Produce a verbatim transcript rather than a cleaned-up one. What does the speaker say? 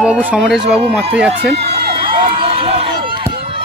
বাবু সমরেশ বাবু মারতে যাচ্ছেন।